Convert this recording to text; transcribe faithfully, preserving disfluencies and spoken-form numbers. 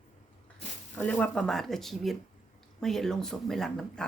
เขาเรียกว่าประมาทกับชีวิต ไม่เห็นลงศพไม่หลั่งน้ำตา